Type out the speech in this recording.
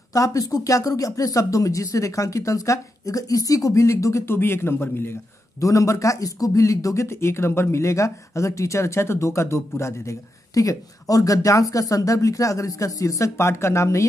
तो आप इसको क्या करोगे अपने शब्दों में, जिससे रेखांकित अंश का अगर इसी को भी लिख दोगे तो भी 1 नंबर मिलेगा। 2 नंबर का इसको भी लिख दोगे तो 1 नंबर मिलेगा। अगर टीचर अच्छा है तो 2 का 2 पूरा दे देगा, ठीक है। और गद्यांश का संदर्भ लिखना, अगर इसका शीर्षक पाठ का नाम नहीं है।